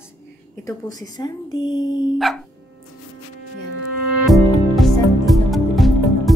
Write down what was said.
Ito po si Sandy. Yan. Sandy,